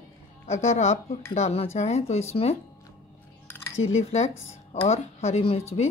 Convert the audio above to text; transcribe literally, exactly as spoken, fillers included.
अगर आप डालना चाहें तो इसमें चिली फ्लेक्स और हरी मिर्च भी।